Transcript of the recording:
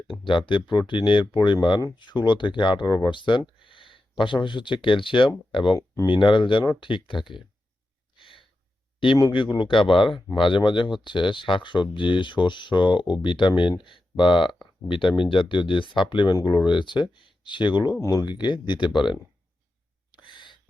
যাতে প্রোটিনের পরিমাণ 16 থেকে 18%, পাশাপাশি হচ্ছে ক্যালসিয়াম এবং মিনারেল যেন ঠিক থাকে। এই মুরগিগুলোকে আবার মাঝে মাঝে হচ্ছে শাকসবজি, শস্য ও ভিটামিন বা ভিটামিন জাতীয় যে সাপ্লিমেন্টগুলো রয়েছে সেগুলো মুরগিকে দিতে পারেন।